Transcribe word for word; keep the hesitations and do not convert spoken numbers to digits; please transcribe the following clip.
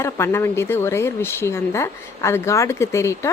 பண்ண வேண்டியது ஒரே ஒரு விஷயந்தான், அது காடுக்கு தெரியட்டும்.